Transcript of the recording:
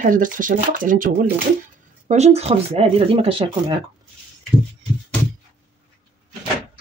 حاجة درت فاش أنا فقت عجنته هو الأول، وعجنت الخبز العادي راه ديما كنشاركو معاكم.